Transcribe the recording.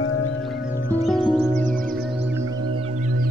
(no speech)